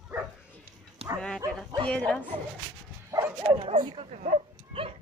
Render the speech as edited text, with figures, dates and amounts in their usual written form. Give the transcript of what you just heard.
Me van a caer las piedras. Bueno, lo único que me